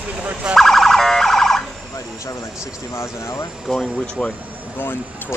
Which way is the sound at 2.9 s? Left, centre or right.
Left.